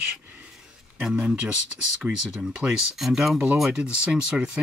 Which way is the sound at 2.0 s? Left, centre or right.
Centre.